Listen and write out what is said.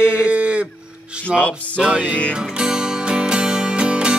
Schnaps zu ihm.